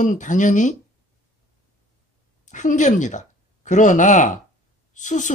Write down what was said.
당연히 한 개입니다. 그러나 수술.